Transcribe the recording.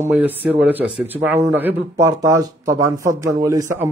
يسر ولا تعسر. نتوما عاونونا غير بال partage طبعا فضلا وليس.